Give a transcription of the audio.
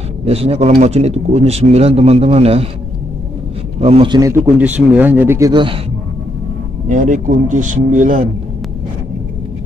Biasanya kalau mocin itu kunci 9 teman-teman ya. Kalau mocin itu kunci 9, jadi kita nyari kunci 9.